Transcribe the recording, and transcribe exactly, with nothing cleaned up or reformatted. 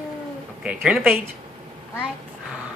Okay, turn the page. What?